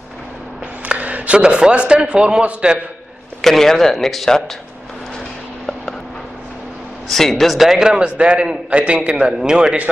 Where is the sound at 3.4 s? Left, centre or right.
Centre.